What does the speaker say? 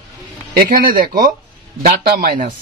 এখানে দেখো data minus.